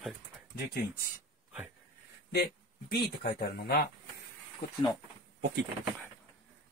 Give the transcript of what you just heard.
19インチ。で、B って書いてあるのが、こっちの大きいテレビ。